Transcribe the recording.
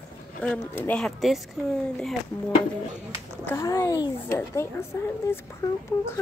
And they have this kind, they have more than, guys, they also have this purple.